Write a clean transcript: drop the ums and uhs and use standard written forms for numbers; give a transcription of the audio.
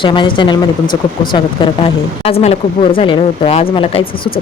माझ्या चॅनलमध्ये तुमचं खूप खूप स्वागत करत आहे. आज मला खूप बोर झालेलं होतं. आज मला काहीच सुचत.